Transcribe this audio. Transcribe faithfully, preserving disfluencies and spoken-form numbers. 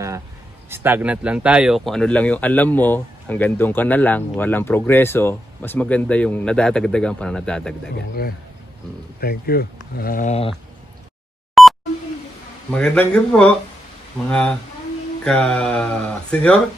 Stagnant lang tayo, kung ano lang yung alam mo, hanggang doon ka na lang, walang progreso. Mas maganda yung nadadagdagan pa na nadadagdagan. Okay. Thank you. Ah, magandang gabi po, mga ka-senyor.